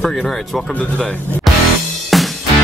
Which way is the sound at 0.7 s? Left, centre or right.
Centre.